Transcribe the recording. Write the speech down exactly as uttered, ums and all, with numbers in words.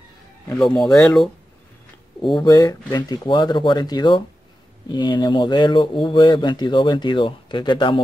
En los modelos V veinticuatro cuarenta y dos y en el modelo V veintidós veintidós, que es que estamos.